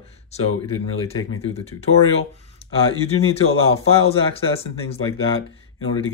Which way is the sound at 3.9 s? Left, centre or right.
Left.